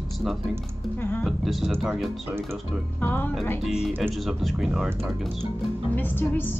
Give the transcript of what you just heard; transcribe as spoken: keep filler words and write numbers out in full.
It's nothing. Uh-huh. But this is a target, so he goes to it. And All right. the edges of the screen are targets. Mystery.